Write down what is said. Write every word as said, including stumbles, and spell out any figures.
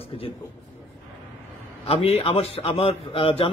জিতবো। আমি আমার আমার জানা।